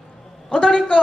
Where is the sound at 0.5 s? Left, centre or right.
Left.